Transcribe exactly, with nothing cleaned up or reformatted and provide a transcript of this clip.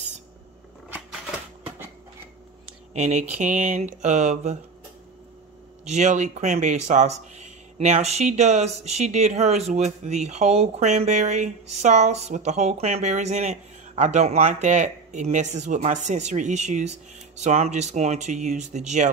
And a can of jelly cranberry sauce. Now she does, she did hers with the whole cranberry sauce, with the whole cranberries in it. I don't like that. It messes with my sensory issues. So I'm just going to use the jelly.